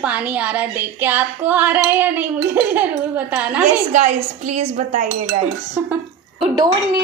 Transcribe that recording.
पानी आ रहा है देख के, आपको आ रहा है या नहीं मुझे जरूर बताना। Yes guys, please बताइए guys. You don't.